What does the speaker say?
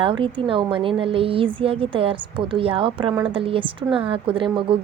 ಯಾವ ರೀತಿ ನಾವು ಮನೆಯಲ್ಲೇ ಈಸಿಯಾಗಿ ತಯಾರಿಸ್ಬೋದು, ಯಾವ ಪ್ರಮಾಣದಲ್ಲಿ ಎಷ್ಟನ್ನ ಹಾಕಿದ್ರೆ ಮಗು.